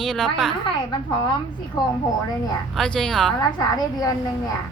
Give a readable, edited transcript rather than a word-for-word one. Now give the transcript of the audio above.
นี่แล้ว ไม่ ปะ ไม่มันผอมซี่โครงโผล่เลยเนี่ย อ๋อจริงเหรอ มารักษาได้เดือนหนึ่งเนี่ย